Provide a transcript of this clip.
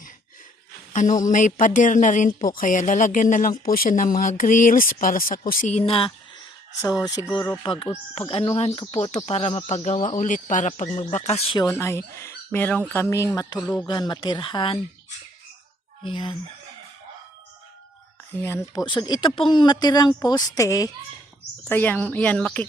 Ano, may pader na rin po, kaya lalagyan na lang po siya ng mga grills para sa kusina. So siguro pag anuhan ko po ito para mapagawa ulit, para pag magbakasyon ay meron kaming matulugan, matirhan. Ayan. Ayan po. So ito pong natirang poste, kaya yan, makikita.